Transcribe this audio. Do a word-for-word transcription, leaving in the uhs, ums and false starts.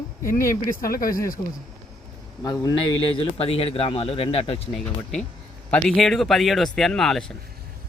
ఎన్ని ఎంపీటీ స్థానాలు కైవసం చేసుకోవచ్చు? మాకు ఉన్న విలేజ్లు పదిహేడు గ్రామాలు, రెండు అటు వచ్చినాయి కాబట్టి పదిహేడుకు పదిహేడు వస్తాయని మా ఆలోచన.